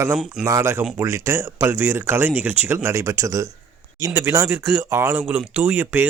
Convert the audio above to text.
நடனம், நாடகம் உள்ளிட்ட பல்வேறு கலை நிகழ்ச்சிகள் நடைபெற்றது. இந்த விழாவிற்கு ஆலங்குளம் தூய.